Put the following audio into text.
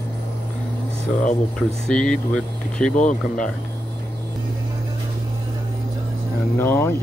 So I will proceed with the cable and come back. And now you